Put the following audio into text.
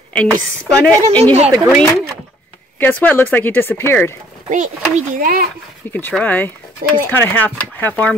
And you spun it and you hit the green. Guess what? Looks like he disappeared. Wait, can we do that? You can try. Wait, he's kind of half arm.